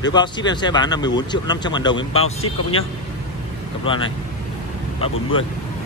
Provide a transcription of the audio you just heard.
Nếu bao ship em sẽ bán là 14.500.000 đồng, em bao ship các bác nhá. Cặp loa này 340.